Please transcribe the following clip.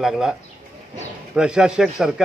लागला. प्रशासक सरकार.